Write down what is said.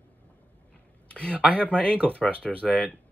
I have my ankle thrusters that